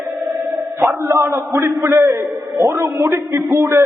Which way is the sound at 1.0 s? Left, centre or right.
Right.